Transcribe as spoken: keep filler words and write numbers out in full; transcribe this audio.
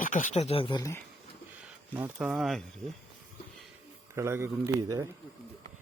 ಕಷ್ಟ ಜಾಗದಲ್ಲಿ ನೋಡ್ತಾ ಇರಿ. ಕೆಳಗೆ ಗುಂಡಿ ಇದೆ.